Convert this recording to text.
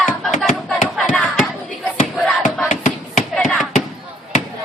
Magtanong-tanong ka na at kung di ka sigurado, mag-isip-isip ka na.